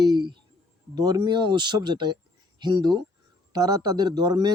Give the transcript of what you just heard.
ধর্মীয় উৎসব যেটা হিন্দু, তারা তাদের ধর্মের।